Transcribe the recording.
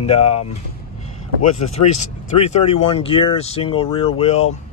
And with the 331 gears, single rear wheel,